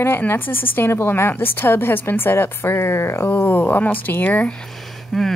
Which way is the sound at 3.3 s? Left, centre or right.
Left.